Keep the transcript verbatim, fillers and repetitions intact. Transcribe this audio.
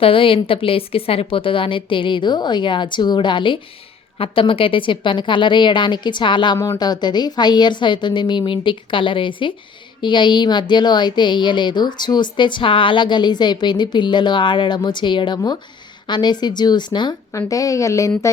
ఎంత ప్లేస్కి సరిపోతుందో అనేది తెలీదు, ఇక చూడాలి. అత్తమ్మకైతే చెప్పాను కలర్ వేయడానికి చాలా అమౌంట్ అవుతుంది. ఫైవ్ ఇయర్స్ అవుతుంది మేము ఇంటికి కలర్ వేసి. ఇక ఈ మధ్యలో అయితే వేయలేదు. చూస్తే చాలా గలీజ్ అయిపోయింది, పిల్లలు ఆడడము చేయడము అనేసి చూసిన. అంటే ఇక లెంత్.